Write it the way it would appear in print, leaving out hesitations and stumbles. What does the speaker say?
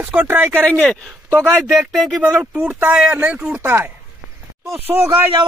इसको ट्राई करेंगे। तो गाइस देखते हैं कि मतलब टूटता है या नहीं टूटता है। तो सो गाइस अब।